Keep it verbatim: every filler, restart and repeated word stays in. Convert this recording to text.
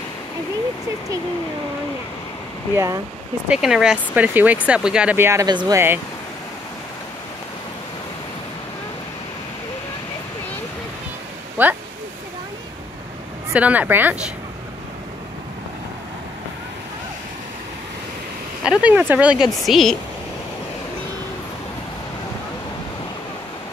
I think it's just taking a long nap. Yeah, he's taking a rest, but if he wakes up, we gotta be out of his way. Um, can you go up this branch with me? What? Can you sit on it? Sit on that branch? I don't think that's a really good seat. Please.